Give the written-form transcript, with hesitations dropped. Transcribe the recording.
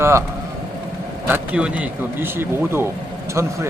낮 기온이 25도 전후에.